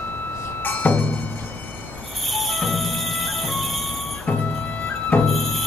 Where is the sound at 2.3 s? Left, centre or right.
Centre.